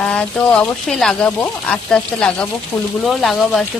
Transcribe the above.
তো অবশ্যই লাগাবো, আস্তে আস্তে লাগাবো, ফুলগুলোও লাগাবো। আজকে।